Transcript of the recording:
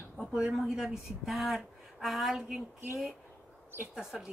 O podemos ir a visitar a alguien que está solito.